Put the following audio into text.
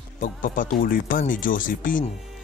Pagpapatuloy pa ni Josephine.